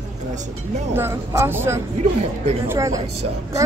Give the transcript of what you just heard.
And I said, no, the pasta. You don't have big enough biceps.